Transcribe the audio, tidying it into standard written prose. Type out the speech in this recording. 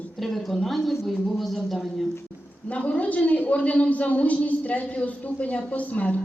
при виконанні бойового завдання. Нагороджений орденом за мужність третього ступеня посмертно.